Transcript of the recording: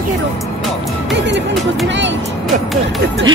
Tem telefone com os reis?